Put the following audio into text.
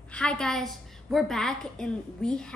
Hi guys, we're back and we